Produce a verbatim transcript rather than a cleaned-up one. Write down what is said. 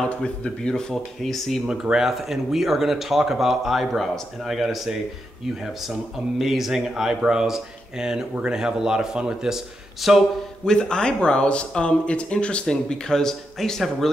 Out with the beautiful Casey McGrath, and we are gonna talk about eyebrows. And I gotta say, you have some amazing eyebrows, and we're gonna have a lot of fun with this. So with eyebrows, um, it's interesting because I used to have a really